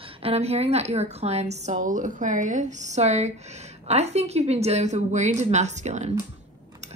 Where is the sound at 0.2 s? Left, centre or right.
Right.